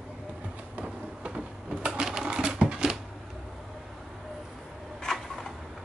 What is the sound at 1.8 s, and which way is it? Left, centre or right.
Sewing machine, centre.